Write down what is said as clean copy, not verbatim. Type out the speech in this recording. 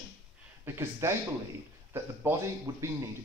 because they believed that the body would be needed.